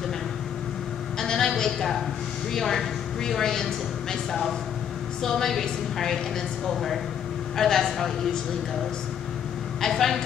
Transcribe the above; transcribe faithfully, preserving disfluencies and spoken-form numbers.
The map. And then I wake up, reorient, reorient myself, slow my racing heart, and it's over. Or that's how it usually goes. I find.